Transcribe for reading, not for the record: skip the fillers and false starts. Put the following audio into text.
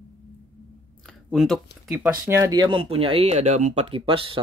Untuk kipasnya dia mempunyai ada 4 kipas.